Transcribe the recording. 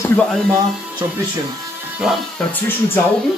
Überall mal so ein bisschen, ja, dazwischen saugen.